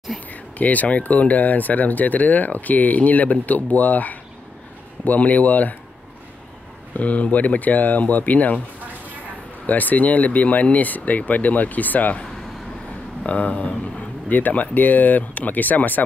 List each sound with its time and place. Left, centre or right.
0.3 s speech: left
7.0 s speech: left
9.7 s speech: left